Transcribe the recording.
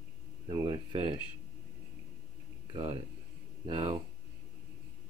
Then we're going to finish. Got it. Now.